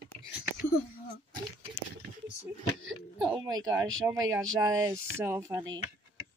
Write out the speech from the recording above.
Oh my gosh, that is so funny.